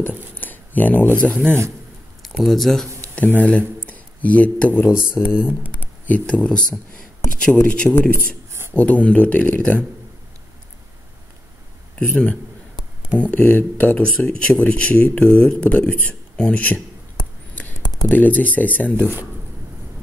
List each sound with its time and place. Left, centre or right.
0.3 s speech: left
2.4 s speech: centre
3.2 s speech: left
3.8 s a sound: left
5.2 s speech: left
8.5 s a sound: right
8.7 s speech: left
11.9 s speech: centre
18.0 s speech: left